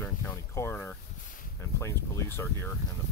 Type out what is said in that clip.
Luzerne County Coroner and Plains Police are here, and the